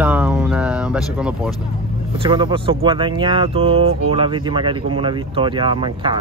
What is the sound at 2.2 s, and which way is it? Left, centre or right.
Speech, centre.